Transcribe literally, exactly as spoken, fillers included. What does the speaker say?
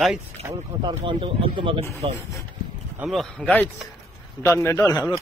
Guys, हाम्रो कतारको अन्त अन्तमा डन, हाम्रो guys done done हाम्रो।